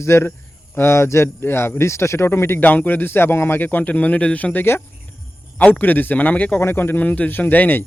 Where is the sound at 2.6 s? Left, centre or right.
Left.